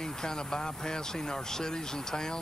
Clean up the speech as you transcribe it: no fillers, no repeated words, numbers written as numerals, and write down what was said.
Kind of bypassing our cities and towns.